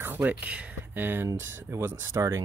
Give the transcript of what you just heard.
Click, and it wasn't starting.